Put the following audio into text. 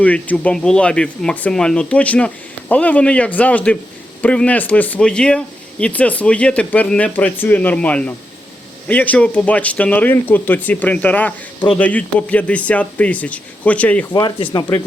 У бамбулабів максимально точно, але вони, як завжди, привнесли своє, і це своє тепер не працює нормально. І якщо ви побачите на ринку, то ці принтера продають по 50 тисяч, хоча їх вартість, наприклад,